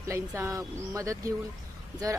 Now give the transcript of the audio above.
हेल्पलाईनचा मदत घेऊन जर.